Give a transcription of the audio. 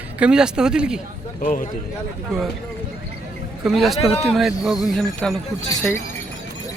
कमी जास्त होतील की? हो, होतील. बरं, कमी जास्त होतील म्हणायत. बघून घ्या मित्रांनो पुढची साईड.